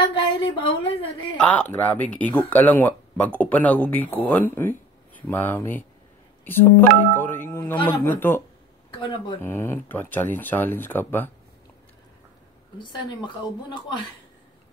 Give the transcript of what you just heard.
Kaya ni bahulay sa ni. Ah, grabe. Igo ka lang. Bago pa na ako gikuan. Uy, si mami. Isa pa, ikaw ra ingon nga magluto. Ikaw na bon. Pa challenge challenge ka pa. Unsa ni makaubo na ko.